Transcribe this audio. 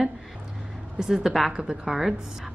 This is the back of the cards.